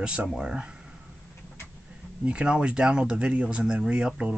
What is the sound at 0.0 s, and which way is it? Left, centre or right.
Speech, centre.